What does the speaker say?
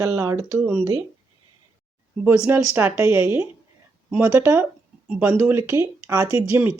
ఆడుతూ ఉంది. భోజనాలు స్టార్ట్ అయ్యాయి. మొదట బంధువులకి ఆతిథ్యం.